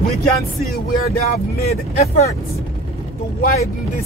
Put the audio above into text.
We can see where they have made efforts to widen this.